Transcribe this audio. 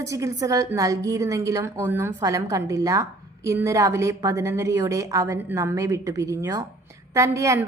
ചികിത്സകൾ നൽകിയിരുന്നെങ്കിലും ഒന്നും ഫലം കണ്ടില്ല. ഇന്ന് രാവിലെ 11:30-യോടെ അവൻ നമ്മെ വിട്ടുപിരിഞ്ഞു. തന്റെ.